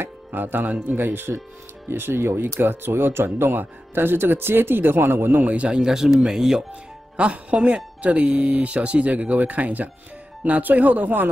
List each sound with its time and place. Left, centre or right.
0.0 s speech: right
5.4 s speech: right
5.8 s speech: centre; by 11.2 s right